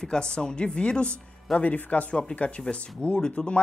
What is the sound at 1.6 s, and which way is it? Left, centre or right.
A woman's voice, left.